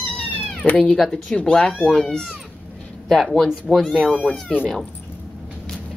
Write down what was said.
And then you got the two black ones that one's male and one's female.